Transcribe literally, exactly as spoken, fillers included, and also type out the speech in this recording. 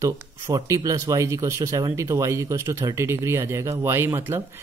तो forty plus y equals to seventy, तो y equals to thirty degree आ जाएगा। Y मतलब।